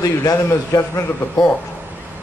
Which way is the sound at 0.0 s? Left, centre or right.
Left.